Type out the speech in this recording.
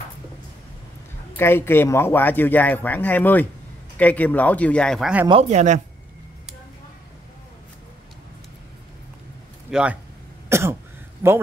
Cây kìm mỏ quạ chiều dài khoảng 20, cây kìm lỗ chiều dài khoảng 21 nha anh em. Rồi. 4.